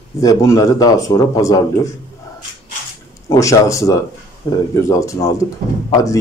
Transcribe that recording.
Ve bunları daha sonra pazarlıyor. O şahsı da gözaltına aldık. Adli.